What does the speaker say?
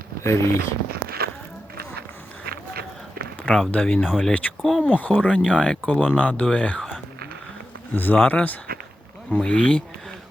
Рій. Правда, він голячком охороняє колонаду Ехо. Зараз ми її.